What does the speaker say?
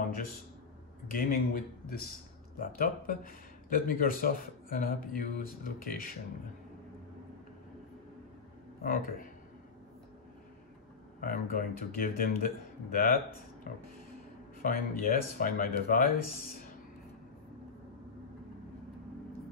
I'm just gaming with this laptop. Let Microsoft an app use location. Okay. I'm going to give them that. Okay. Find, yes, find my device.